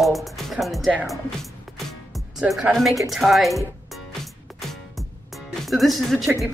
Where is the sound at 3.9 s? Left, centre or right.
Centre.